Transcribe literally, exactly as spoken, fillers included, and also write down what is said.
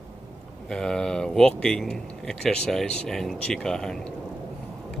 Uh, walking, exercise, and chikahan.